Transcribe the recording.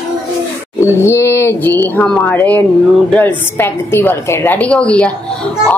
ये जी हमारे noodles spaghetti बन के रेडी हो गई है।